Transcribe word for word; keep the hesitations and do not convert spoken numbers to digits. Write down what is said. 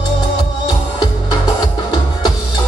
(no speech)